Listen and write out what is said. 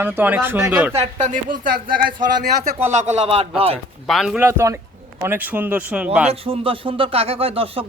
তো অনেক সুন্দর। চারটা নিপুল চার জায়গায় ছড়ানি আছে, কলা কলা বাট ভাই। আচ্ছা, বানগুলো তো অনেক অনেক সুন্দর সুন্দর বান। অনেক সুন্দর সুন্দর, কাকে কয় দর্শক।